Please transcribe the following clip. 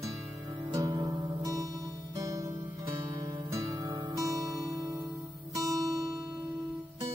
(no speech)